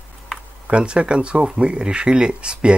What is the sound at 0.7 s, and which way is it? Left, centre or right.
Speech, centre.